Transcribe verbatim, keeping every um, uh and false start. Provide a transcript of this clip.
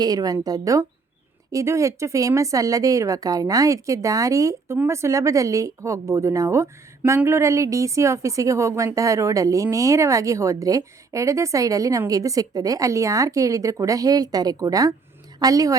ಇರುವಂಥದ್ದು. ಇದು ಹೆಚ್ಚು ಫೇಮಸ್ ಅಲ್ಲದೇ ಇರುವ ಕಾರಣ ಇದಕ್ಕೆ ದಾರಿ ತುಂಬ ಸುಲಭದಲ್ಲಿ ಹೋಗ್ಬೋದು ನಾವು. ಮಂಗಳೂರಲ್ಲಿ ಡಿ ಸಿ ಆಫೀಸಿಗೆ ಹೋಗುವಂತಹ ರೋಡಲ್ಲಿ ನೇರವಾಗಿ ಹೋದರೆ ಎಡದ ಸೈಡಲ್ಲಿ ನಮಗೆ ಇದು ಸಿಗ್ತದೆ. ಅಲ್ಲಿ ಯಾರು ಕೇಳಿದರೆ ಕೂಡ ಹೇಳ್ತಾರೆ ಕೂಡ. ಅಲ್ಲಿ.